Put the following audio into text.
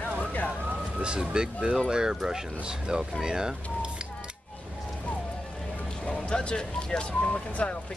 This is Big Bill Airbrushing's El Camino. Don't touch it. Yes, you can look inside. I'll pick.